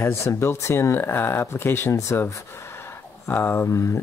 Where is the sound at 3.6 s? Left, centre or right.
Left.